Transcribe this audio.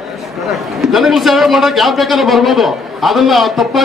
ಜನಗಳ ಸೇವೆ ಮಾಡಕ್ ಯಾರು ಬೇಕಾದ್ರೂ ಬರ್ಬೋದು, ಅದನ್ನ ತಪ್ಪಾಗಿ.